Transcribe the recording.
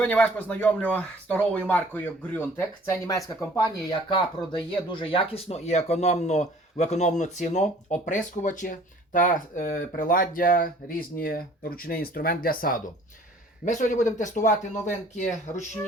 Сьогодні вас познайомлю з торговою маркою Grüntek. Це німецька компанія, яка продає дуже якісно і економну ціну оприскувачі та приладдя, різні ручний інструмент для саду. Ми сьогодні будемо тестувати новинки ручні.